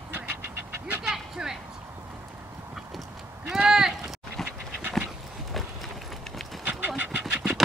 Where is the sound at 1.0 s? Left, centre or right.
Centre.